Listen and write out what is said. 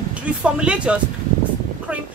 Reformulate your cream.